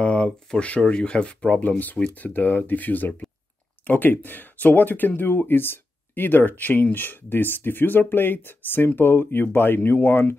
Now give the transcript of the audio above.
For sure you have problems with the diffuser plate. Okay, so what you can do is either change this diffuser plate, simple, you buy new one.